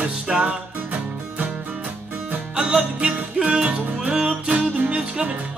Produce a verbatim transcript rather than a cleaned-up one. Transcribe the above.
To stop. I love to give the girls a whirl to the music of it.